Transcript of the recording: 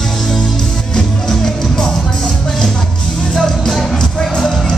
Use a fake fuck like a flashlight. Even though you like me straight women.